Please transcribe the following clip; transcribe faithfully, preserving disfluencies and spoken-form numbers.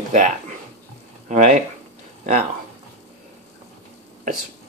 That. All right. Now, let's.